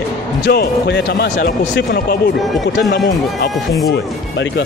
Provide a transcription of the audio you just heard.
Njoo kwenye tamasha la kusifu na kuabudu, ukutane na Mungu akufungue. Barikiwa.